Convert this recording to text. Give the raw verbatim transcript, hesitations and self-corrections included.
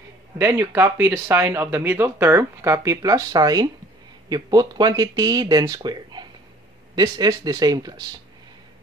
Then you copy the sign of the middle term, copy plus sign. You put quantity, then squared. This is the same class.